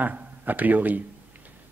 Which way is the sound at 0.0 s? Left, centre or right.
Right.